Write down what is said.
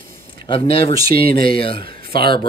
I've never seen a Firebird.